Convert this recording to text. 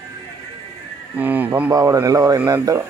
பம்பாவோட நிலவரம் என்னன்ட்டு.